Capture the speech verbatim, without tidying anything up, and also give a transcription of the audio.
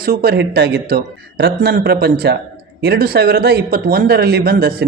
Super hit ಆಗಿತ್ತು. ರತ್ನನ್ ಪ್ರಪಂಚ ಎರಡು ಸಾವಿರದ ಇಪ್ಪತ್ತೊಂದರಲ್ಲಿ ಬಂದ.